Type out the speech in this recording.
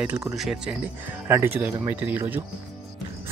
రైతులకు షేర్ చేయండి. రండి చూద్దాం ఏమవుతుంది ఈరోజు.